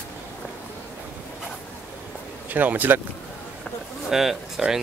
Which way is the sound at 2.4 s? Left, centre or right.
Right.